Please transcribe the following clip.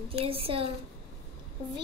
Empiezo.